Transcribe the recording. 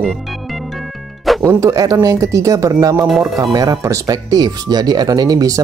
Untuk add-on yang ketiga bernama More Camera Perspectives. Jadi add-on ini bisa